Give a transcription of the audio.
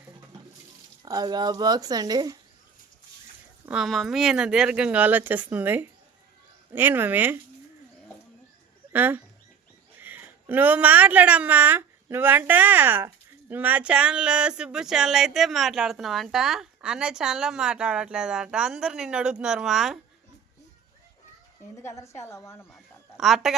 ఆ బాక్స్ అండి. మా మమ్మీ అయినా దీర్ఘంగా ఆలోచిస్తుంది. నేను మమ్మీ, ఆ? నువ్వు మాట్లాడమ్మా. నువ్వంట మా ఛానల్ సుబ్బు ఛానల్ అయితే మాట్లాడుతున్నావు అంట, అన్నయ్య ఛానల్లో మాట్లాడట్లేదు అంట. అందరు నిన్ను అడుగుతున్నారు మా. ఎందుకు అందరు చాలా వాన మాట్లాడతారు? అట్టగా.